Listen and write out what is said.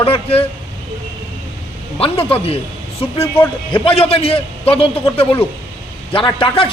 অর্ডারকে মান্যতা দিয়ে supreme court হেফাজতে নিয়ে তদন্ত করতে বলুক। যারা টাকা।